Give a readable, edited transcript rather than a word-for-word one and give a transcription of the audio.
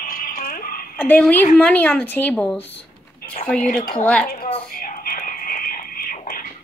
They leave money on the tables for you to collect.